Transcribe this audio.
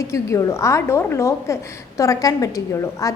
സാധിക്കുകയുള്ളൂ, ആ door lock തുറക്കാൻ പറ്റുകയുള്ളൂ.